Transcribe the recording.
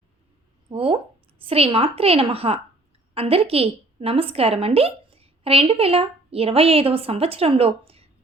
ఓం శ్రీ మాత్రే నమః. అందరికీ నమస్కారం అండి. 2025వ సంవత్సరంలో.